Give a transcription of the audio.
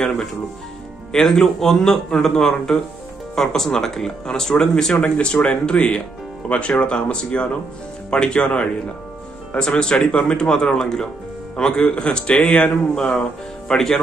പറ്റുള്ളൂ. ഏതെങ്കിലും ഒന്ന് ഉണ്ടെന്ന് പറഞ്ഞിട്ട് പർപ്പസ് നടക്കില്ല. കാരണം സ്റ്റുഡന്റ് വിസ ഉണ്ടെങ്കിൽ ജസ്റ്റ് ഇവിടെ എൻട്രി ചെയ്യാം, പക്ഷേ ഇവിടെ താമസിക്കാനോ പഠിക്കാനോ കഴിയില്ല. അതേസമയം സ്റ്റഡി പെർമിറ്റ് മാത്രമേ ഉള്ളെങ്കിലോ നമുക്ക് സ്റ്റേ ചെയ്യാനും പഠിക്കാനും.